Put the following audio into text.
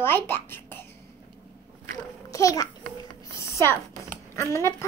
Right back. Okay, guys. So I'm gonna